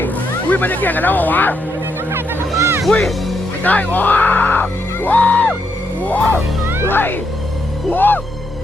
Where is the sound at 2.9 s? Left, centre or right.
Centre.